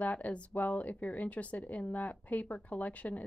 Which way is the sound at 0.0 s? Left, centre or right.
Left.